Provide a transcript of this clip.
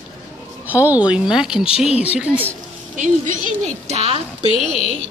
Holy mac and cheese. You can. Isn't it that big?